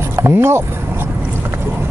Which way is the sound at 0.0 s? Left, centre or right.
Right.